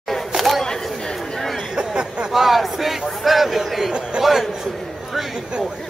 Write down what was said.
1, 2, 3, 4, 5, 6, 7, 8. 1, 2, 3, 4.